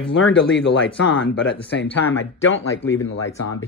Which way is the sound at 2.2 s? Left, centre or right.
Left.